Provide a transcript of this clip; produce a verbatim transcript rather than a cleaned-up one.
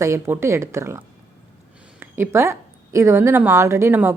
தையல் போட்டு எடுத்துடலாம். இப்போ இது வந்து நம்ம ஆல்ரெடி நம்ம.